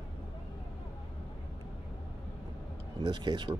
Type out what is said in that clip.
In this case, we're